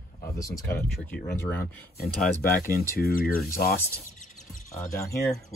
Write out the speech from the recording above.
This one's kind of tricky. It runs around and ties back into your exhaust down here.